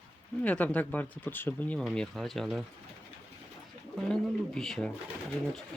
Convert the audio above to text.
No ja tam tak bardzo potrzeby nie mam jechać, ale no lubi się. Jednak.